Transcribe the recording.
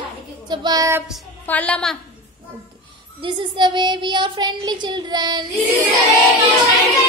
So பாடலாமா? This is the way we are friendly children. This is the way we are.